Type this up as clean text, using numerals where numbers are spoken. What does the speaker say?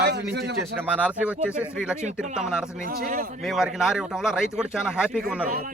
Nursery నుంచి ఇచ్చేసిన మా నర్సరీ వచ్చేసి శ్రీ లక్ష్మీ తిరుపతమ్మ నర్సరీ నుంచి మేము వారికి నారు ఇవ్వటం వల్ల రైతు కూడా చాలా హ్యాపీగా ఉన్నారు.